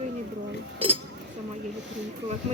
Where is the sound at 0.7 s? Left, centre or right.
Centre.